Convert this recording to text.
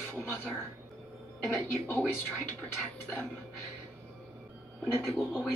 Mother, and that you always try to protect them, and that they will always.